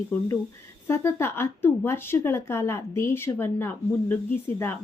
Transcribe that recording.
ಗೊಂಡು ಸತತ 10 ವರ್ಷಗಳ ಕಾಲ ದೇಶವನ್ನ ಮುನ್ನುಗ್ಗಿಸಿದ.